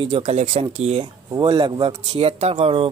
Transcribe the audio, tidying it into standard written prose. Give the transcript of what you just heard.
जो कलेक्शन किए वो लगभग 76 करोड़।